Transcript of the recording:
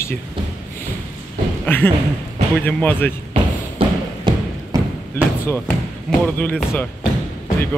Будем мазать лицо, морду лица.